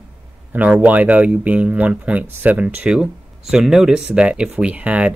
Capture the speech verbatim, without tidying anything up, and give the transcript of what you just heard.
and our y value being one point seven two. So notice that if we had